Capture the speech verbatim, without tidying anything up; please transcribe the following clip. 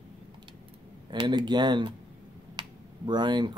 And again, Brian